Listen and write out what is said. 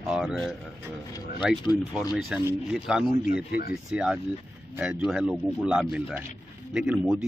और right to information, ये कानून दिए थे जिससे आज जो है लोगों को लाभ मिल रहा है। लेकिन मोदी।